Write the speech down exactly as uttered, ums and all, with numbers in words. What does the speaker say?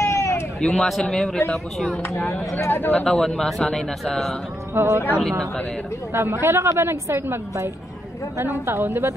Yung muscle memory, tapos yung katawan masanay na sa Oo, tama. Tulin ng karera. Tama. Kailan ka ba nag-start mag-bike? Anong taon? Di ba?